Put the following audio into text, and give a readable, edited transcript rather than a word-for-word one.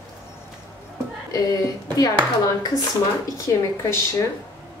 Diğer kalan kısma 2 yemek kaşığı.